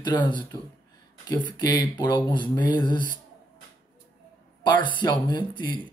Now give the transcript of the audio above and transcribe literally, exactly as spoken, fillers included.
Trânsito, que eu fiquei por alguns meses parcialmente.